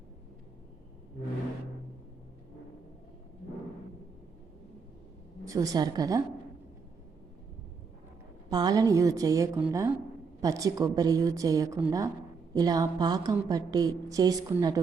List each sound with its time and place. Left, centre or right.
5.5 s a woman's voice: centre
8.4 s a woman's voice: centre